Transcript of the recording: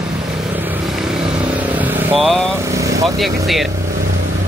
ขอเตียงพิเศษ